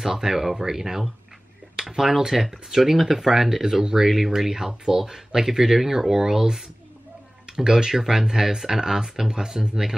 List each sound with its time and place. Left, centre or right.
0.1 s speech: centre